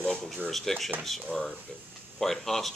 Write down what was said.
Local jurisdictions are quite hostile.